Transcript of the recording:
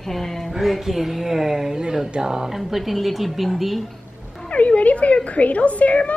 Look at her, little dog. I'm putting little bindi. Are you ready for your cradle ceremony?